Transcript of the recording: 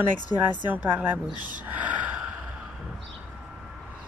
Expiration par la bouche.